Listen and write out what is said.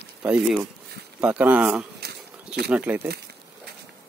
పై view పక్కన చూసినట్లయితే.